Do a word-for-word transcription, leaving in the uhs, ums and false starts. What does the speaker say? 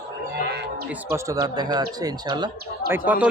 স্পষ্ট দাঁত দেখা যাচ্ছে ইনশাআল্লাহ। ভাই, কত?